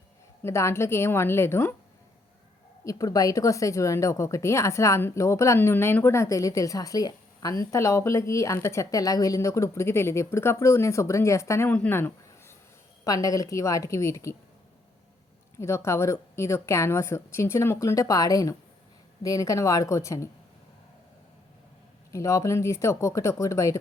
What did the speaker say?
ఇంకా దాంట్లోకి ఏం వండలేదు. ఇప్పుడు బయటకు వస్తాయి చూడండి ఒక్కొక్కటి. అసలు లోపల అన్ని ఉన్నాయని కూడా నాకు తెలియదు తెలుసా. అసలు అంత లోపలికి అంత చెత్త ఎలాగ వెళ్ళిందో కూడా ఇప్పటికీ తెలియదు. ఎప్పటికప్పుడు నేను శుభ్రం చేస్తూనే ఉంటున్నాను పండగలకి వాటికి వీటికి. ఇదొక కవరు, ఇదొక క్యాన్వాస్. చిన్న చిన్న ముక్కలుంటే పాడేయను, దేనికైనా వాడుకోవచ్చని. లోపల తీస్తే ఒక్కొక్కటి ఒక్కొక్కటి బయటకు.